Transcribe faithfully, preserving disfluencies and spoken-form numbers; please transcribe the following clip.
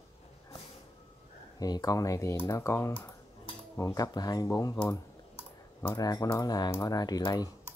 Thì con này thì nó có nguồn cấp là hai mươi bốn vôn, ngõ ra của nó là ngõ ra relay.